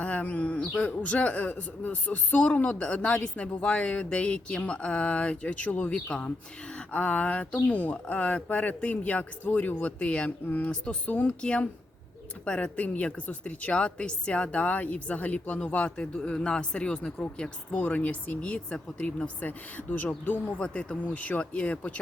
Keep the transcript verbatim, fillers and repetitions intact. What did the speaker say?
Ем, Уже е, с- с- соромно д- навіть не буває деяким е, чоловікам. А, Тому е, перед тим, як створювати м, стосунки, перед тим, як зустрічатися, да, і взагалі планувати ду- на серйозний крок, як створення сім'ї, це потрібно все дуже обдумувати, тому що е, початок.